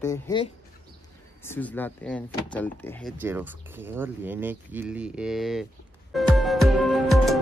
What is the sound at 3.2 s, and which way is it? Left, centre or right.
Speech, centre.